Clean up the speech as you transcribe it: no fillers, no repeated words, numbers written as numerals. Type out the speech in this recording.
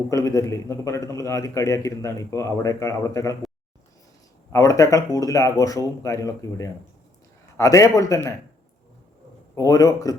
പൂക്കൾ വിതരൽ എന്നൊക്കെ പറഞ്ഞിട്ട് നമ്മൾ ആദ്യം കളിയാക്കിയിരുന്നതാണ്. ഇപ്പോൾ അവിടത്തേക്കാൾ കൂടുതൽ ആഘോഷവും കാര്യങ്ങളൊക്കെ ഇവിടെയാണ്. അതേപോലെ തന്നെ ഓരോ.